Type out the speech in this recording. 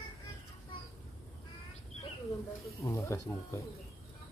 Maka semoga.